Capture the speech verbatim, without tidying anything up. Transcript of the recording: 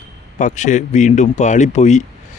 പക്ഷേ വീണ്ടും പാളിപ്പോയി.